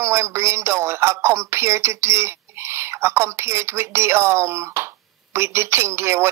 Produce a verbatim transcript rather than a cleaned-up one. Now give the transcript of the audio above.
When bringing down, I compared to the, I compared with the um, with the thing there. What.